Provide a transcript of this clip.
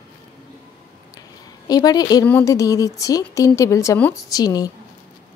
এবারে এর মধ্যে দিয়ে দিচ্ছি 3 টেবিল চামচ চিনি।